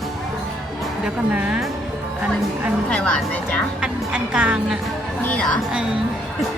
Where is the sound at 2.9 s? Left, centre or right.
Left.